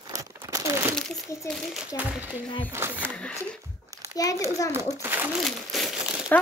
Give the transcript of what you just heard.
Evet, makas getirdik. Gel bakayım, ver bakayım abicim. Yerde uzanma, otur, tamam mı?